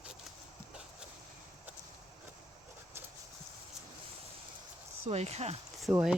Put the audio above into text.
สวยค่ะ สวย